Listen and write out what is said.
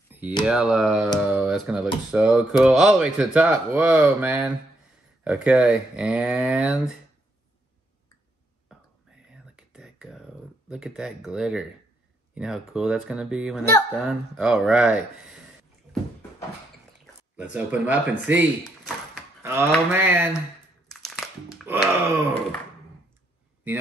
Yellow. That's going to look so cool. All the way to the top. Whoa, man. Okay, and oh man, look at that go. Look at that glitter. You know how cool that's going to be when that's done? All right. Let's open them up and see. Oh man. Whoa. You